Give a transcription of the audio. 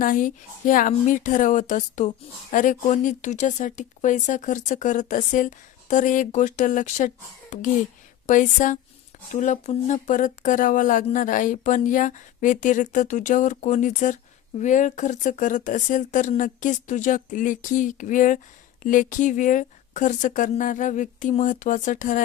नाही हे आम्ही ठरवत असतो. अरे, कोणी तुझ्यासाठी पैसा खर्च करत असेल तर एक गोष्ट लक्षात घे, पैसा तुला पुन्हा परत करावा लागणार आहे. पण या व्यतिरिक्त तुझ्यावर कोणी जर वेळ खर्च करत असेल तर नक्कीच तुझ्या लेखी वेळ खर्च करणारा व्यक्ती महत्त्वाचा ठरायला.